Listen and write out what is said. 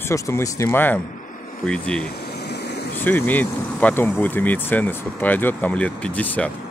Все, что мы снимаем, по идее, все имеет, потом будет иметь ценность. Вот пройдет там лет 50.